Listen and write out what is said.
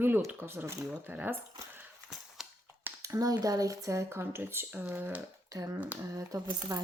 Milutko zrobiło teraz. No i dalej chcę kończyć to wyzwanie.